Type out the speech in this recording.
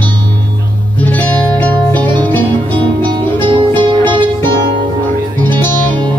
(no speech)